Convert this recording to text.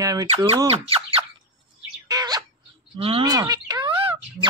मिट्टू।